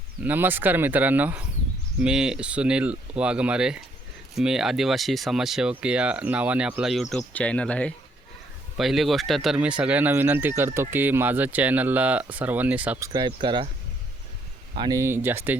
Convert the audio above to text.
नमस्कार मित्रांनो, मी सुनील वाघमारे. मी आदिवासी समाजसेवक या नावाने आपला यूट्यूब चॅनल आहे. पहिली गोष्ट तर मी सगळ्यांना विनंती करतो की माझं चॅनलला सर्वांनी सबस्क्राईब करा आणि जास्तीत.